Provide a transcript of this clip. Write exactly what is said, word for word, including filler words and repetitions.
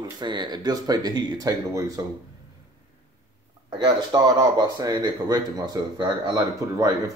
The fan and dissipate the heat and take it away. So I got to start off by saying that, correcting myself. I, I like to put the right information.